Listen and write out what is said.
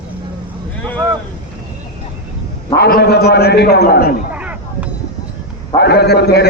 నాలుగో జత రెడీగా ఉండాలి. కార్యకర్తలు.